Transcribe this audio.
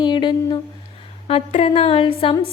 അത്ര നാൾ.